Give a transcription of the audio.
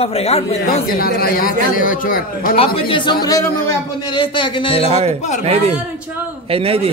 A fregar, pues entonces. Que la rayaste, le ocho. Ah, pues de sombrero me voy a poner esta ya que nadie la va a ocupar. Neidy. Hey, Neidy.